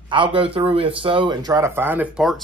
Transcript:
I'll go through if so and try to find if parts